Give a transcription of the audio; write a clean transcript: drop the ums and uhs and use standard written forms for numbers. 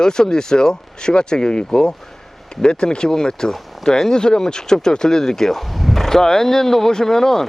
열선도 있어요. 시가잭 여기 있고, 매트는 기본 매트. 또 엔진 소리 한번 직접적으로 들려드릴게요. 자, 엔진도 보시면은.